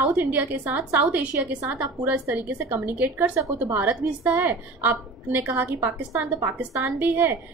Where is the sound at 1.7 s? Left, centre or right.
Right.